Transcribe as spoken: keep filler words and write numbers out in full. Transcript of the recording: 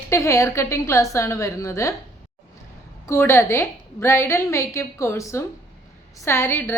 എട്ട് hair cutting class ആണ് വരുന്നത്. കൂടാതെ ബ്രൈഡൽ മേക്കപ്പ് കോഴ്സും സാരി.